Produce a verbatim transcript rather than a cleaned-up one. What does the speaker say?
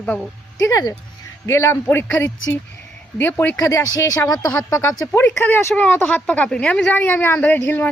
পাবো, ঠিক আছে। গেলাম, পরীক্ষা দিচ্ছি, দিয়ে পরীক্ষা দেওয়া শেষ, আমার তো হাত পা কাঁপছে। পরীক্ষা দেওয়ার সময় আমার তো হাত পা কাঁপেনি, আমি জানি আমি আন্দাজে ঢিল।